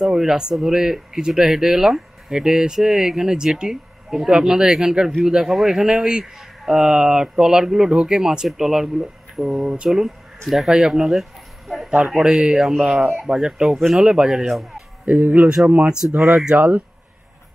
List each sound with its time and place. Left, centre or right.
0.0 s speech: centre
12.7 s speech: centre
13.0 s speech: centre
14.4 s speech: centre
15.0 s speech: right
15.4 s speech: centre
16.2 s speech: centre
16.4 s speech: right